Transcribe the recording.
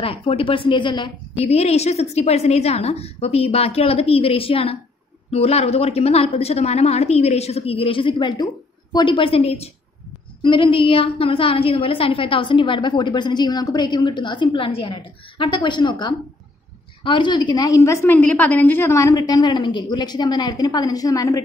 40% അല്ലേ? PV ratio 60% ആണ്. അപ്പോൾ ബാക്കിയുള്ളത് PV ratio ആണ്. 100-ൽ 60 കുറയ്ക്കുമ്പോൾ 40 ശതമാനമാണ് PV ratio. So PV ratio equal to 40%. എന്നിട്ട് എന്ത് ചെയ്യുക? നമ്മൾ സാധനം ചെയ്യുന്ന പോലെ 75,000 divide by 40% ചെയ്യുമ്പോൾ നമുക്ക് ബ്രേക്ക് ഈവൻ കിട്ടുന്നത്. അത് സിമ്പിളാണ് ചെയ്യാനായിട്ട്. അടുത്ത ക്വസ്റ്റൻ നോക്കാം. അവർ ചോദിക്കുന്ന ഇൻവെസ്റ്റ്മെന്റിൽ 15% റിട്ടേൺ വരണമെങ്കിൽ 1,50,000-ന് 15%